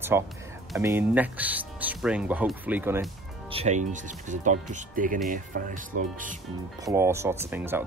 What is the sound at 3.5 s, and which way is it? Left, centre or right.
Speech, right.